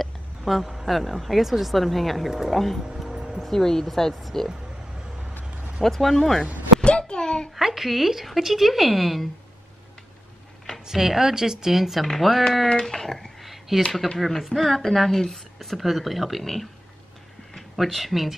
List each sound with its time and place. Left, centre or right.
0.0 s a woman's voice: centre
5.9 s speech: centre
6.8 s a sound: left
7.5 s a woman's voice: centre
10.9 s a woman's voice: centre
13.4 s a sound: centre
14.1 s a woman's voice: centre
17.8 s a woman's voice: centre